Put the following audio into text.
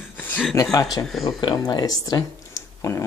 Ne facem că lucrăm maestre. Punem.